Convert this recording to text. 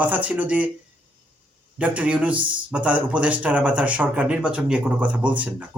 কথা ছিল যে ডক্টর ইউনূস বা তার উপদেষ্টারা বা তার সরকার নির্বাচন নিয়ে কোনো কথা বলছেন না।